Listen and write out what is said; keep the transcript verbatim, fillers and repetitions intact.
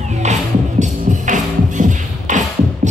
(no speech)